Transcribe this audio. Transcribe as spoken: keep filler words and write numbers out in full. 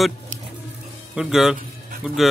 Good. Good girl. Good girl.